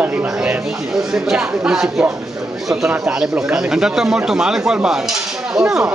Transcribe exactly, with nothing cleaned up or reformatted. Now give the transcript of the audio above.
Arrivare, cioè, non si può sotto Natale bloccare. È andato molto male qua al bar. No.